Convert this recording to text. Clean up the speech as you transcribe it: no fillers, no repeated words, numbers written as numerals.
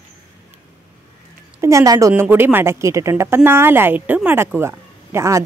അപ്പം ഞാൻ ദാണ്ട് ഒന്നും കൂടി മടക്കിയിട്ടിട്ടുണ്ട്. അപ്പം നാലായിട്ട് മടക്കുക. ആദ്യം.